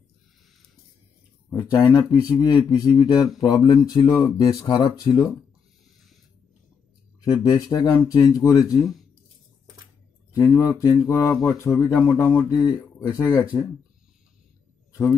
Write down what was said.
ওই China PCB, এই পিসিবিটার problem ছিল, বেশ খারাপ ছিল। সে বেসটাকে আমি চেঞ্জ করেছি। চেঞ্জ করার পর ছবিটা মোটামুটি এসে গেছে। ছবি।